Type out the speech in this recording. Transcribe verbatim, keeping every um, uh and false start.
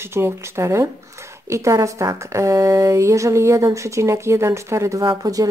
przecinek cztery. I teraz tak, jeżeli jeden przecinek jeden cztery dwa podzielę